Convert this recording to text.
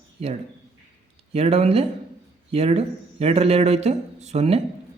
2. ಎರಡು ಒಂದಲೇ ಎರಡು, ಎರಡರಲ್ಲಿ ಎರಡು ಹೋಯ್ತು, 0.